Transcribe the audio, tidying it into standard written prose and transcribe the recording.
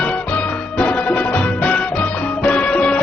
(no speech)